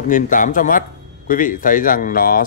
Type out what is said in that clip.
1800W, quý vị thấy rằng nó.